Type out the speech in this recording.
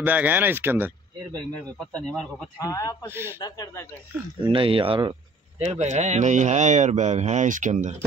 Bag है ना इसके अंदर? एयर बैग मेरे को पता नहीं, हमारे को पता नहीं। नहीं यार, एयर बैग है? नहीं है, एयर बैग है इसके अंदर।